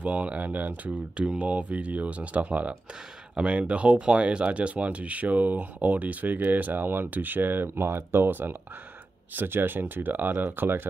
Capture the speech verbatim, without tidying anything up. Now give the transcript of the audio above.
On and then to do more videos and stuff like that. I mean, the whole point is I just want to show all these figures and I want to share my thoughts and suggestion to the other collectors.